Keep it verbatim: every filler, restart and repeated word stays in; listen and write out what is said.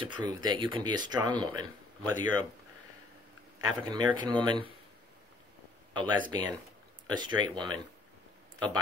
To prove that you can be a strong woman, whether you're an African-American woman, a lesbian, a straight woman, a